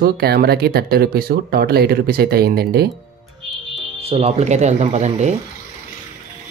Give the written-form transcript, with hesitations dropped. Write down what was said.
కెమెరాకి 30 rupees, total 80 rupees అయితే అయ్యిందండి. సో లోపలికి అయితే వెళ్దాం పదండి.